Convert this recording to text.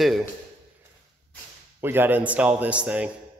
We got to install this thing.